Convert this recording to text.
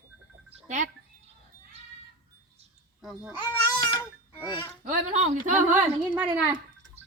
แจ็ค ห้องห้อง เฮ้ยมันห้องอยู่เธอเฮ้ย มันยินมาเลยนะ